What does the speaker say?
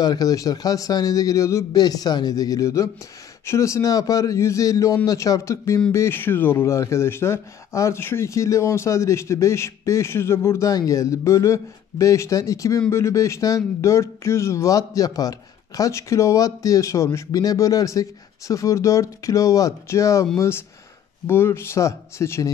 Arkadaşlar kaç saniyede geliyordu? 5 saniyede geliyordu. Şurası ne yapar? 150 10 ile çarptık, 1500 olur arkadaşlar. Artı şu 2 ile 10 sadeleşti. 5. 500 de buradan geldi. Bölü 5'ten 2000 bölü 5'ten 400 watt yapar. Kaç kilowatt diye sormuş. 1000'e bölersek 0,4 kilowatt. Cevabımız Bursa seçeneği.